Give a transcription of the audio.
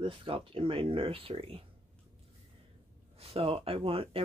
The sculpt in my nursery. So I want